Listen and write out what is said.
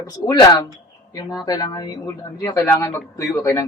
Tapos ulam, yung mga kailangan yung ulam, hindi na kailangan magtuyo kayo ng